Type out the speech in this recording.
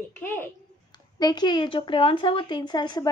देखिए ये जो क्रेयॉन्स है वो 3 साल से।